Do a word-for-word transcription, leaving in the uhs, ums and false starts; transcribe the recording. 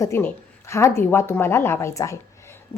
पद्धतीने हा दिवा तुम्हाला लावायचा आहे.